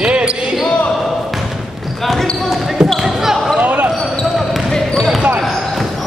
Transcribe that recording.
Yeah, D. Hold up. Take your time.